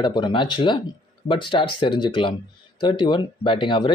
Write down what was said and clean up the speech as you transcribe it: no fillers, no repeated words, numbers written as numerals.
போகிற மேட்ச்சில். But stats தெரிஞ்சுக்கலாம். 31 batting average.